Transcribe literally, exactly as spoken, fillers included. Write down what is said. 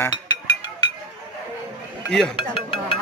Iya.